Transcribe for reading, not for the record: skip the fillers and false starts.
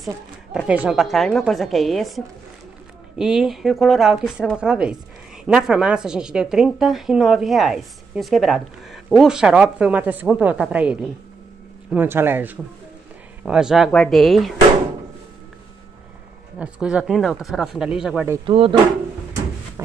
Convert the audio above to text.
Pra feijão, pra carne, uma coisa que é esse. E o coloral que estragou aquela vez. Na farmácia a gente deu R$ 39 e uns quebrados. O xarope foi o Matheus que comprou, tá, pra ele. Um antialérgico. Ó, já guardei. As coisas tem da outra farofa ali, já guardei tudo.